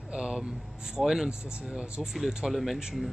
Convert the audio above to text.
Freuen uns, dass wir so viele tolle Menschen